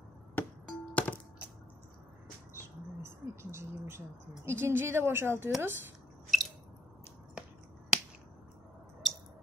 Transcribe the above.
Şimdi mesela ikinciyi boşaltıyoruz. İkinciyi de boşaltıyoruz.